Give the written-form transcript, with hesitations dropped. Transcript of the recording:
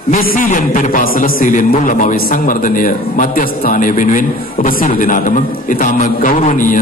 මේ සීලියන් පෙරපාසල සීලියන් මුල් ළමාවේ සංවර්ධනය මධ්‍යස්ථානය වෙනුවෙන් ඔබ සියලු දෙනාටම ඉතාම ගෞරවනීය.